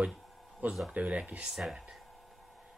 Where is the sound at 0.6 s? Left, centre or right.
Right.